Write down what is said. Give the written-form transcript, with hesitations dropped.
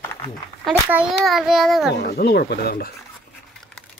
അവന്റെ കൈ അറിയാതെ കണ്ടു. അതൊന്നും കുഴപ്പമില്ല. അതുകൊണ്ട്.